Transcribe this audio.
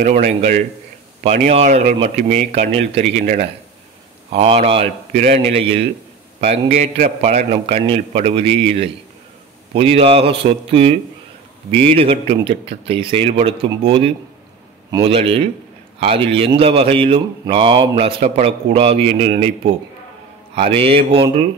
நிறுவனங்கள் பணியாளர்கள் மட்டுமே கண்ணில் தெரிகின்றன. ஆனால் பிற நிலையில் பங்கேற்ற பலர் நம் கண்ணில் படுவதே இல்லை. புதிதாக சொத்து வீடு கட்டும் திட்டத்தை செயல்படுத்தும் போது முதலில் அதில் எந்த வகையிலும் நாம் நஷ்டப்படக்கூடாது என்று நினைப்போம். அதே போன்று.